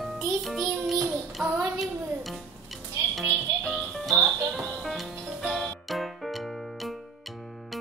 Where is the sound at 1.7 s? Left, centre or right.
Centre.